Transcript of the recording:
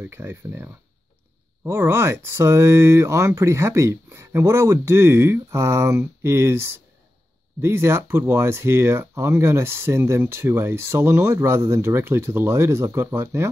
Okay for now. All right, so I'm pretty happy. And what I would do is these output wires here, I'm going to send them to a solenoid rather than directly to the load as I've got right now.